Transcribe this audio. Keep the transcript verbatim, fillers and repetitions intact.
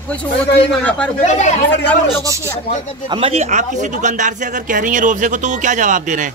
कुछ वो थी वहाँ पर, उन लोगों की। अम्मा जी, आप किसी दुकानदार से अगर कह रही हैं रोबजे को तो वो क्या जवाब दे रहे हैं?